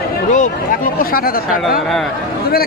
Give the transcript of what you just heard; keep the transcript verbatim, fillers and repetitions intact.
রোব এক লক্ষ ষাট হাজার টাকা। ষাট হাজার, হ্যাঁ। তুমি।